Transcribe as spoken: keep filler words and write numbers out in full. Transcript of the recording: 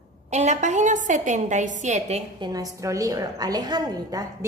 En la página setenta y siete de nuestro libro Alejandrita.